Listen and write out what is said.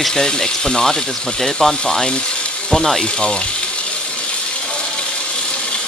Ausgestellten Exponate des Modellbahnvereins Borna e.V.